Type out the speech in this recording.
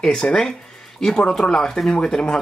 SD. Y por otro lado, este mismo que tenemos